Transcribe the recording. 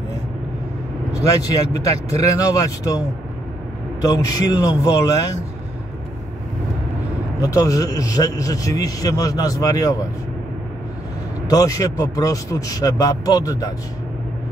Nie? Słuchajcie, jakby tak trenować tą silną wolę, no to rzeczywiście można zwariować. To się po prostu trzeba poddać.